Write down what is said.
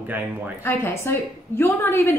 Gain weight. Okay, so you're not even